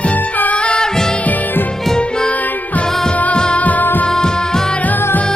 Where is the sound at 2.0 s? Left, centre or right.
Centre.